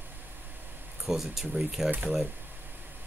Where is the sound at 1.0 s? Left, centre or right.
Centre.